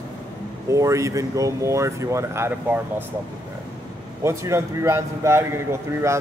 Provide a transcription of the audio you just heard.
Or even go more if you want to add a bar muscle up in there. Once you're done 3 rounds of that, you're going to go 3 rounds.